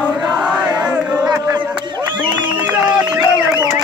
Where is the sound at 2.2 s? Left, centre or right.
Right.